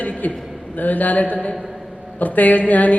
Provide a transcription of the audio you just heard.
ഇരിക്കും ലാലേട്ടന്റെ പ്രത്യേകം ഞാൻ.